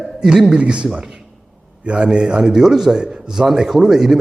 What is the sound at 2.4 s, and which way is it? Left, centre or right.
Speech, centre.